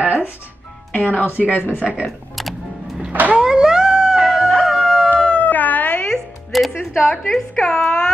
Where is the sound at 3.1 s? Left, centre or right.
Right.